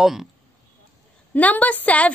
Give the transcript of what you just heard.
Number 7.